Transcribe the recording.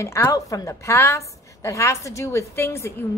Out from the past that has to do with things that you